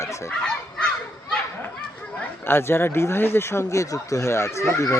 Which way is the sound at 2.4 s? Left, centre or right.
Left.